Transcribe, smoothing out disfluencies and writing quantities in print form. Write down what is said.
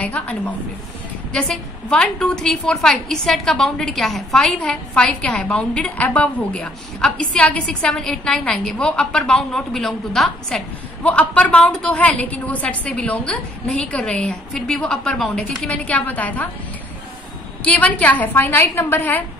आएगा अनबाउंडेड। जैसे 1 2 3 4 5, इस सेट का बाउंडेड क्या है, 5 है, 5 क्या है, बाउंडेड अबव हो गया। अब इससे आगे 6 7 8 9 आएंगे, वो upper bound not belong to the set, वो अपर बाउंड तो है लेकिन वो सेट से बिलोंग नहीं कर रहे हैं, फिर भी वो अपर बाउंड है, क्योंकि मैंने क्या बताया था, K1 क्या है, फाइनाइट नंबर है।